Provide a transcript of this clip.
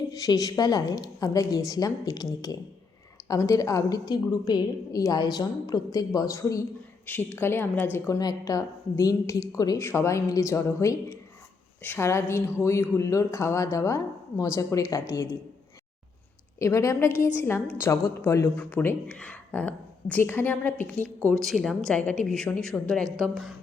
শেষবেলায় আমরা গিয়েছিলাম পিকনিকে। আমাদের আবৃত্তি গ্রুপের এই আয়োজন প্রত্যেক বছরই শীতকালে আমরা যে কোনো একটা দিন ঠিক করে সবাই মিলে জড়ো হই, সারাদিন হই হুল্লোড়, খাওয়া দাওয়া, মজা করে কাটিয়ে দিই। এবারে আমরা গিয়েছিলাম জগৎবল্লভপুরে, যেখানে আমরা পিকনিক করছিলাম। জায়গাটি ভীষণই সুন্দর, একদম।